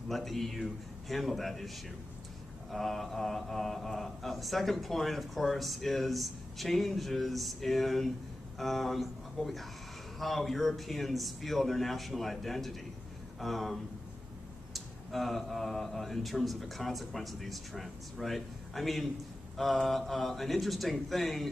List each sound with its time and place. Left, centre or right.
0.1 s speech: centre
2.7 s a man's voice: centre